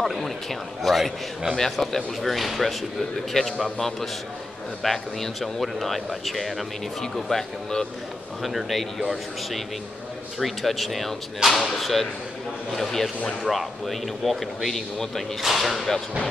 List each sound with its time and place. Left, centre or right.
0.0 s a man's voice: centre
3.4 s speech: centre
4.8 s a man's voice: centre
10.4 s a man's voice: centre